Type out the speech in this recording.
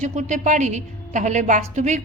করতে পারি, তাহলে বাস্তবিক।